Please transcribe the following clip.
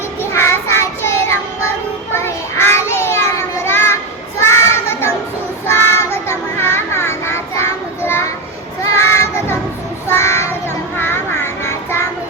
इतिहासाचे रंगरूप हे आले या नगरा. स्वागतम सुस्वागतम हा मानाचा मुजरा. स्वागतम सुस्वागतम हा मानाचा.